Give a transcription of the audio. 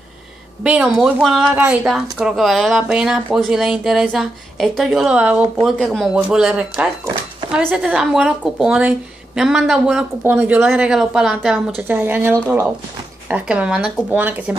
Vino muy buena la cajita, creo que vale la pena por si les interesa. Esto yo lo hago porque, como vuelvo, les recalco, a veces te dan buenos cupones. Me han mandado buenos cupones, yo los he regalado para adelante a las muchachas allá en el otro lado, a las que me mandan cupones, que siempre